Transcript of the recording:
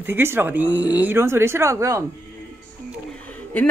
되게 싫어하거든요. 이런 소리 싫어하고요.